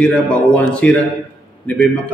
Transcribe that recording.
Sira, ba oan sira ne'ebé maka.